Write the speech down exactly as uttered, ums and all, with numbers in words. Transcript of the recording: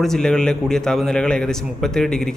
ജില്ലകളിലെ കൂടിയ താപനിലകൾ ഏകദേശം മുപ്പത്തേഴ് ഡിഗ്രി.